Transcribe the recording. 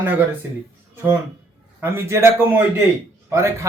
করেছিলি। শোন, আমি যেটা কম ওইটাই। আরে।